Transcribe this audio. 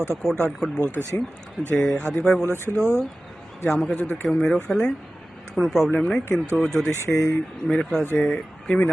কথা coat unquote বলতেছি যে হাদি ভাই বলেছিল যে আমাকে যদি কেউ মেরেও ফেলে কোনো প্রবলেম নেই, কিন্তু যদি সেই মেরে ফেলা যে ক্রিমিনাল।